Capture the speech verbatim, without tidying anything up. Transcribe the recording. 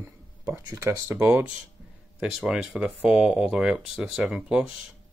Battery tester boards. This one is for the four all the way up to the seven plus.